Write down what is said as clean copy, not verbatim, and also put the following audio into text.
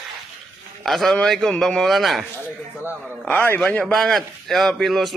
Assalamualaikum Bang Maulana. Waalaikumsalam. Ay, banyak banget ya pilus.